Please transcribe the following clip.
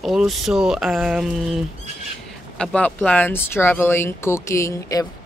Also about plans, traveling, cooking,